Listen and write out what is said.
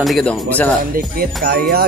Dikit dong, bisa nggak? Dikit kayak.